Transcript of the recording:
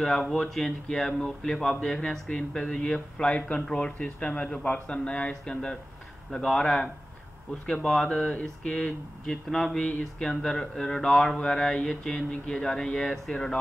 जो है वो चेंज किया है मुख्तलिफ। आप देख रहे हैं स्क्रीन पे, ये flight control system है जो पाकिस्तान नया इसके अंदर लगा रहा है। उसके बाद इसके जितना भी इसके अंदर रडार वगैरह है ये चेंज किए जा रहे हैं। ये ऐसे रडार।